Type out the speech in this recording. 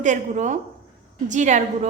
হলুদের গুঁড়ো, জিরার গুঁড়ো।